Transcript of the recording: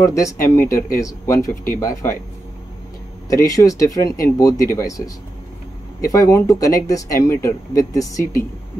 For this ammeter is 150 by 5. The ratio is different in both the devices. If I want to connect this ammeter with this CT,